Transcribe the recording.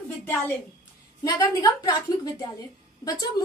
विद्यालय, नगर निगम प्राथमिक विद्यालय। बच्चों।